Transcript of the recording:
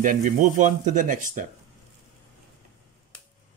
Then we move on to the next step.